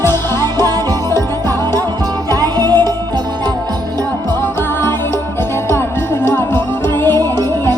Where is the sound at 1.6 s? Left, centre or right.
Right.